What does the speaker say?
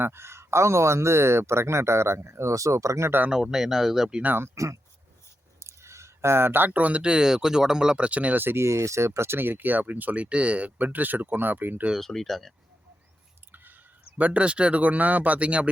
அவங்க வந்து ப்ரெக்னென்ட் ஆகுறாங்க. ஸோ ப்ரெக்னென்ட் ஆன உடனே என்ன ஆகுது அப்படின்னா, டாக்டர் வந்துட்டு கொஞ்சம் உடம்பெல்லாம் பிரச்சனை இல்லை, சரி பிரச்சனை இருக்குது அப்படின்னு சொல்லிட்டு பெட் ரெஸ்ட் எடுக்கணும் அப்படின்ட்டு சொல்லிட்டாங்க. பெட் ரெஸ்ட் எடுக்கணுன்னா பார்த்தீங்க.